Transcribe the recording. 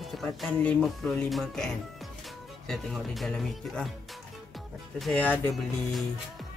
Kecepatan 55 km. Saya tengok di dalam YouTube lah. Lepas tu saya ada beli.